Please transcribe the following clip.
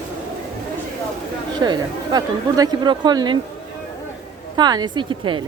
Şöyle bakın, buradaki brokolinin tanesi 2 TL.